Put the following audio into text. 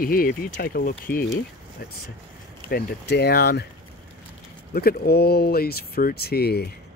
Here, if you take a look here, let's bend it down. Look at all these fruits here.